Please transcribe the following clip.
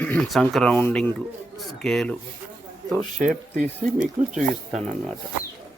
చంక rounding స్కేలుతో shape తీసి మీకు చూపిస్తాను అన్నమాట.